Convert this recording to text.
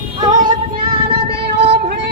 अहो ज्ञानदेव म्हणे.